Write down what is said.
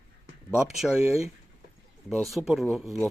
Babcia jej była super.